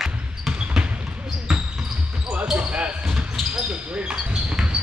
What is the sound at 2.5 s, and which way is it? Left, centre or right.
Basketball bounce, right.